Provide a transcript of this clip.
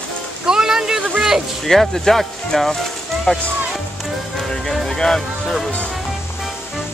Going under the bridge. You have to duck now. Ducks. They got service.